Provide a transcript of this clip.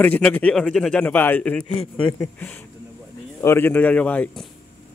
Original jando baik. Original jando baik.